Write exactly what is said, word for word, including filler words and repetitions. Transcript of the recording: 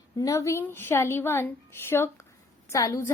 नवीन शालिवाहन शक चालू.